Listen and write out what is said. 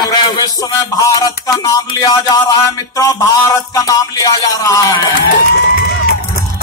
पूरे विश्व में भारत का नाम लिया जा रहा है मित्रों, भारत का नाम लिया जा रहा है।